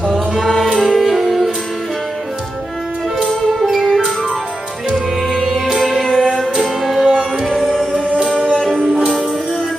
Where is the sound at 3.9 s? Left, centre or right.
Centre.